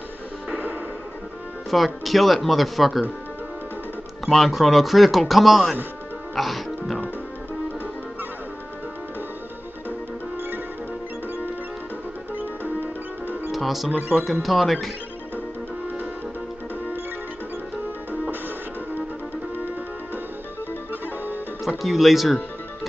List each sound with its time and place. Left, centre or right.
1.7 s speech: centre
4.3 s speech: centre
6.3 s music: centre
12.4 s music: right
13.5 s music: centre
14.4 s speech: centre
20.9 s music: right
21.6 s speech: centre